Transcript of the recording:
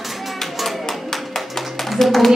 Заповядайте.